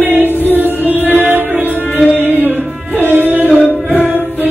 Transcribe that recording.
Makes us everything in a perfect.